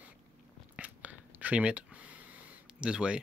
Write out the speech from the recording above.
Trim it this way.